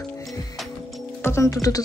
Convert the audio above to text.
Potom tuto.